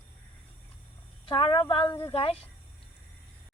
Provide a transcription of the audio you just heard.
చాలా బాగుంది గాయ్స్.